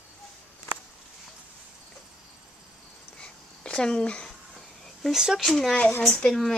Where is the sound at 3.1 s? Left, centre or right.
Centre.